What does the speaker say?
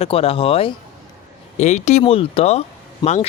করা হয়। এইটি মূলত মাংস।